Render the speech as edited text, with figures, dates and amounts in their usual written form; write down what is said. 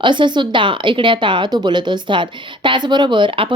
असं सुद्धा इकडे आता तो बोलत असतात. त्याचबरोबर आपण.